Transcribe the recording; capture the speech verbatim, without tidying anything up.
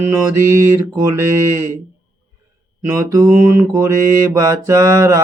নদীর কোলে নতুন করে বাঁচার।